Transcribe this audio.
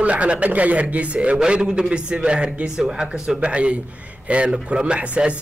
Laxana dhanka iyo Hargeysa ee waayada ugu dambeysayba Hargeysa waxaa kasoo baxayay kulamo xasaasi.